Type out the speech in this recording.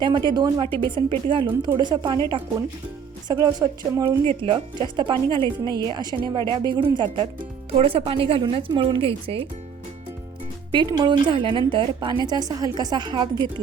त्यामध्ये 2 वाटी बेसन पीठ घालून थोडंसं पाणी टाकून सगळं स्वच्छ मळून घेतलं. जास्त पाणी घालायचं नाही आहे, अशाने वड्या बिघडून जातात. थोडंसं पाणी घालूनच मळून घ्यायचे. पीठ मळून झाल्यानंतर पाण्याचा असा हलकासा हात घेतला.